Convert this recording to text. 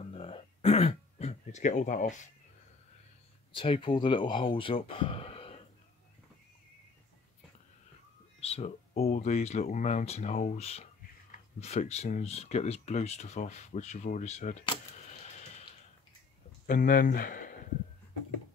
And there. Need to get all that off. Tape all the little holes up. So all these little mounting holes and fixings, get this blue stuff off, which I've already said. And then